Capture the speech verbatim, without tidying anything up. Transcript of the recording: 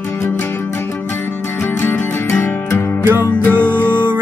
Gonna go.